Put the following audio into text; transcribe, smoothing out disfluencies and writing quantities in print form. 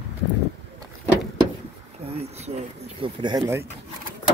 Okay, so let's go for the headlight.